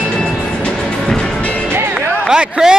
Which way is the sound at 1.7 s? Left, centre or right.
Right.